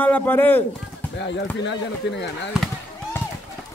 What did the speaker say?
A la pared. Vea, ya al final ya no tienen a nadie.